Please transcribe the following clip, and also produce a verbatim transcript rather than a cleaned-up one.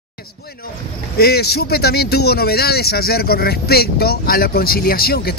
Bueno, eh, Supe también tuvo novedades ayer con respecto a la conciliación que